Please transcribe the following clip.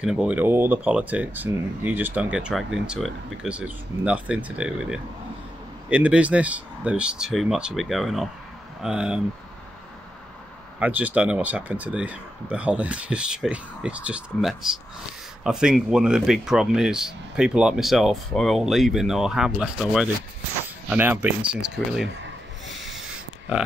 Can avoid all the politics and you just don't get dragged into it because it's nothing to do with you. In the business, there's too much of it going on. I just don't know what's happened to the whole industry. It's just a mess. I think one of the big problems is people like myself are all leaving or have left already, and have been since Carillion.